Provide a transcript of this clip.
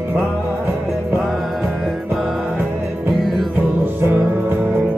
My, my, my beautiful sun.